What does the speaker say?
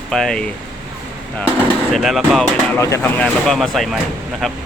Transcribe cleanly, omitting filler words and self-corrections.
ไป เสร็จแล้วเราก็เวลาเราจะทำงานเราก็มาใส่ใหม่นะครับ